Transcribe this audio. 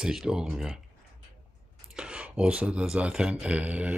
Olmuyor. Olsa da zaten.